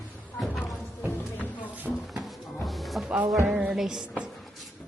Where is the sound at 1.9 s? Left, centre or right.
Centre.